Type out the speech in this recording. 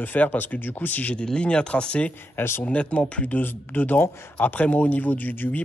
Faire parce que du coup, si j'ai des lignes à tracer, elles sont nettement plus dedans. Après, moi, au niveau du 8